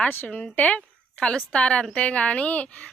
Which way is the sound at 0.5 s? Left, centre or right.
Left.